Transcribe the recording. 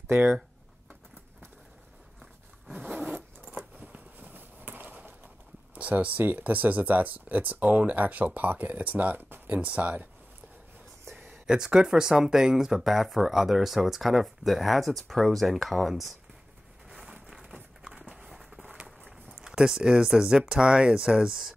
There. So see, this is its own actual pocket. It's not inside. It's good for some things, but bad for others. So it's kind of, it has its pros and cons. This is the zip tie. It says